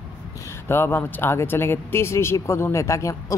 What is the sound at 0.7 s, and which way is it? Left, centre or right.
Speech, left.